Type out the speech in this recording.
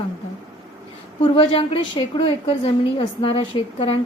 सांगतात. पूर्वजांकडे शेकडो एकर जमिनी असणाऱ्या शेतकऱ्यांकडे.